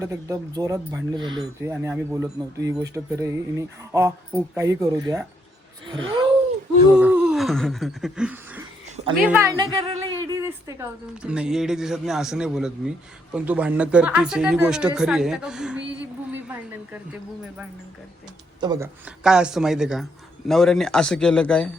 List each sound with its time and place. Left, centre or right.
0.0 s speech: centre
6.9 s a sound: centre
9.2 s a woman's voice: centre
18.6 s speech: centre